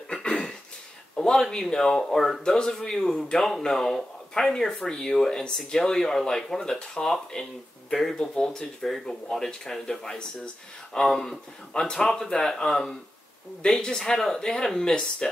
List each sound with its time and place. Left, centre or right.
0.1 s cough: left
1.2 s a sound: centre
1.6 s speech: centre